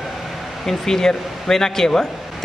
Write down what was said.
Inferior vena cava.